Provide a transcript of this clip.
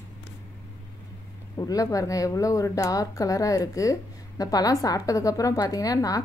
உள்ளே பாருங்கள் எவ்வளோ ஒரு டார்க் கலராக இருக்குது. இந்த பழம் சாப்பிட்டதுக்கப்புறம் பார்த்தீங்கன்னா.